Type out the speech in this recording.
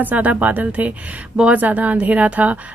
ज़्यादा बादल थे, बहुत ज़्यादा अंधेरा था।